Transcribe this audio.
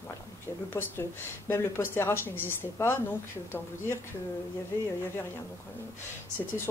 Voilà. Donc, il y a le poste, même le poste RH n'existait pas, donc autant vous dire qu'il n'y avait rien. Donc c'était